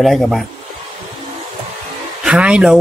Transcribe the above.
Đây các bạn, hai đầu.